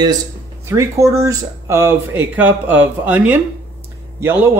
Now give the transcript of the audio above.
Is 3/4 of a cup of onion, yellow